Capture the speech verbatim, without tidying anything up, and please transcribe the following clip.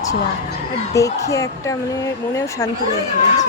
না, আর দেখে একটা মানে মনেও শান্তি লেগে গেছে।